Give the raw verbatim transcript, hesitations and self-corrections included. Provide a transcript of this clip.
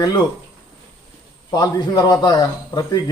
నెలలు పాలు తీసిన తర్వాత ప్రతి.